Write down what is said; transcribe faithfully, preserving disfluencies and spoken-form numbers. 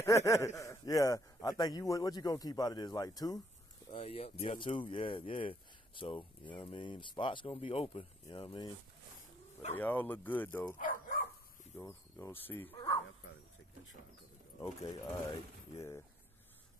Yeah, I think you, what, what you gonna keep out of this? Like two? Uh, yep. Yeah, two. Yeah, yeah. So, you know what I mean? The spot's gonna be open. You know what I mean? But they all look good, though. We gonna, we gonna see. Yeah, I probably will take that tricolor dog. Okay, all right, yeah.